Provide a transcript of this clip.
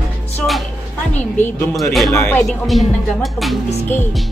So, paano yung baby? Doon mo Hindi ka naman na-realize. pwedeng uminom ng gamot pag buntis ka eh.